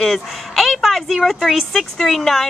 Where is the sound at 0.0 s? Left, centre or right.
Centre.